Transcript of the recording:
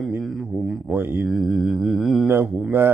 منهم وإنهما.